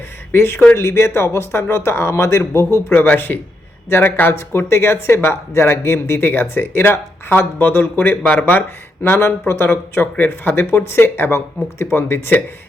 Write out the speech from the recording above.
বিশেষ করে লিবিয়াতে অবস্থানরত আমাদের বহু প্রবাসী যারা কাজ করতে গেছে বা যারা গেম দিতে গেছে, এরা হাত বদল করে বারবার নানান প্রতারক চক্রের ফাঁদে পড়ছে এবং মুক্তিপণ দিচ্ছে।